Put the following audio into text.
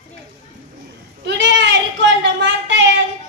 Today I recall the martyr.